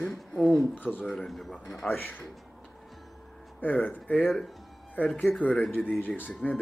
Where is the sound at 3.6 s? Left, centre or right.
Left.